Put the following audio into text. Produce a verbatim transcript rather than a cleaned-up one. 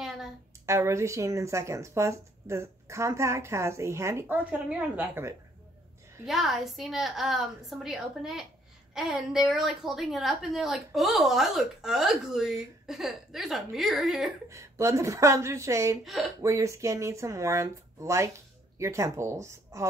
A rosy sheen in seconds. Plus, the compact has a handy... Oh, it's got a mirror on the back of it. Yeah, I seen it. Um, somebody open it, and they were like holding it up, and they're like, "Oh, I look ugly. There's a mirror here." Blend the bronzer shade where your skin needs some warmth, like your temples.